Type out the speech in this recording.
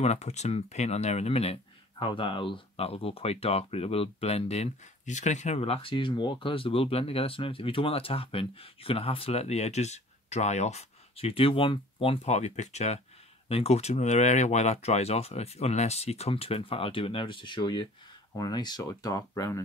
When I put some paint on there in a minute, how that'll go quite dark, but it will blend in. You're just going to kind of relax using watercolours. They will blend together sometimes. If you don't want that to happen, you're going to have to let the edges dry off. So you do one part of your picture, then go to another area while that dries off, unless you come to it. In fact, I'll do it now just to show you. I want a nice sort of dark brown.